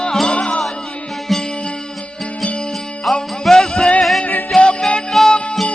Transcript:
अंबसेन जो बेटा।